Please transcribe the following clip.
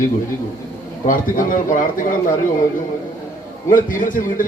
Good. പ്രാർത്ഥിക്കണമെന്ന് അറിയോ നിങ്ങൾക്ക്? നിങ്ങൾ തിരിച്ച് വീട്ടിൽ.